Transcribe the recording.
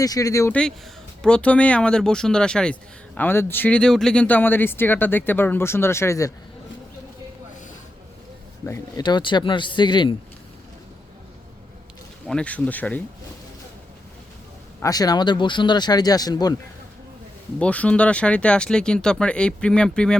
সিঁড়ি দিয়ে উঠেই প্রথমেই আমাদের বসুন্ধরা শাড়িজ। আমাদের সিঁড়ি দিয়ে উঠলে কিন্তু আমাদের স্টিকারটা দেখতে পারবেন বসুন্ধরা শাড়িজের। দেখেন, এটা হচ্ছে আপনার সিগ্রিন, অনেক সুন্দর শাড়ি। আসেন আমাদের বসুন্ধরা শাড়িজে আসেন বোন। বসুন্ধরা শাড়িতে আসলে কিন্তু আপনার এই প্রিমিয়াম প্রিমিয়াম।